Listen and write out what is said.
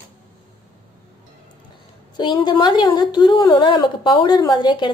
So இந்த மாதிரி வந்து துருவணும்னா நமக்கு பவுடர் மாதிரியே.